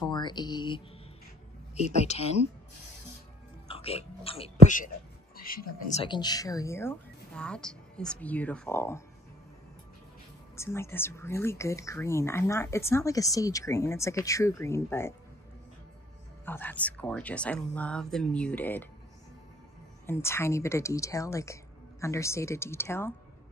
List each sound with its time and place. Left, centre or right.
0.0 s a woman's voice: centre
3.6 s speech: left
6.0 s speech: centre
10.5 s speech: centre
16.4 s speech: centre
20.1 s speech: centre